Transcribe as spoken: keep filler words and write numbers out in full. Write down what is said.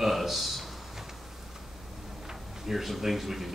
Us. Here's some things we can